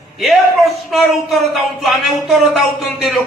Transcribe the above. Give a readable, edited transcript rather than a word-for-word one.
ଏ ପ୍ରଶ୍ନର ଉତ୍ତର ଚାହୁଁଛୁ ଆମେ, ଉତ୍ତର ଚାହୁଁଛନ୍ତି।